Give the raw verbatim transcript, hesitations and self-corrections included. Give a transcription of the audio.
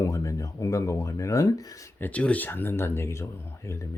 하면요. 원감 가공하면은 예, 찌그러지지 않는다는 얘기죠. 해결됩니다.